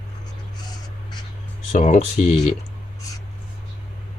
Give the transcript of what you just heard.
24